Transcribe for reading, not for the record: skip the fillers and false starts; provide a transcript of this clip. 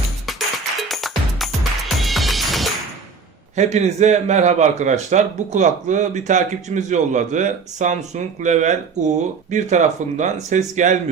Hepinize merhaba arkadaşlar. Bu kulaklığı bir takipçimiz yolladı. Samsung Level U. Bir tarafından ses gelmiyor.